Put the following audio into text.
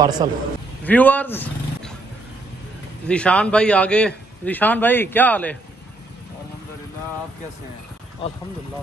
Parcel. Viewers, Zeeshan भाई आगे। ज़ीशान भाई, क्या हाल है? अल्हम्दुलिल्लाह, आप कैसे हैं? अल्हम्दुलिल्लाह।